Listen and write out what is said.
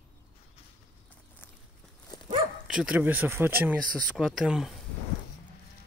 Ce trebuie să facem este să scoatem.